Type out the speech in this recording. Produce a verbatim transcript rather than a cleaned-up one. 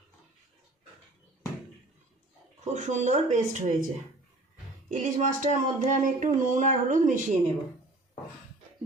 খুব সুন্দর পেস্ট হয়েছে। ইলিশ মাছটার মধ্যে আমি একটু নুন আর হলুদ মিশিয়ে নেব।